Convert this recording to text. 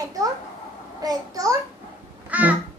तो।